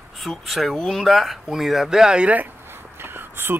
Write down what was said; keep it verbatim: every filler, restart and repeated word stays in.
Su segunda unidad de aire, su